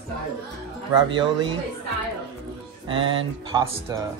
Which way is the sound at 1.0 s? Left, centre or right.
Centre.